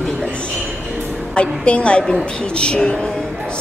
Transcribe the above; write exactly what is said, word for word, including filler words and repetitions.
I think I've been teaching.